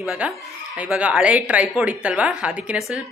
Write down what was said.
ಇವಾಗ ಹಳೆ ಟ್ರೈಪೋಡ್ ಇತ್ತಲ್ವ, ಅದಕ್ಕಿಂತ ಸ್ವಲ್ಪ.